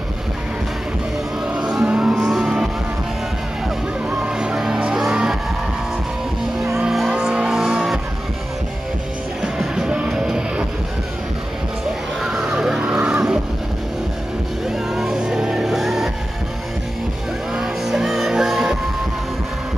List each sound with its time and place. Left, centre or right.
1.4 s music: centre
2.1 s vehicle: centre
4.2 s music: centre
6.9 s music: centre
9.4 s music: centre
12.2 s a sound: centre
15.0 s music: centre
17.6 s music: centre